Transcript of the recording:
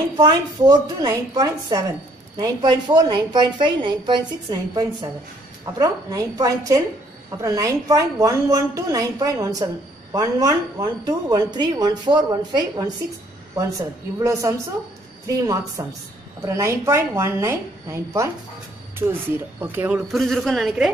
9.4 to 9.7, 9.4, 9.5, 9.6, 9.7, அப்புறம் 9.10, அப்புறம் 9.11 to 9.17, 11, 12, 13, 14, 15, 16, 17. இவ்வளோ சம்ஸும் 3 மார்க்ஸ் சம்ஸ். அப்புறம் 9.19, 9.20. ஓகே, உங்களுக்கு புரிஞ்சிருக்கும்னு நினைக்கிறேன்.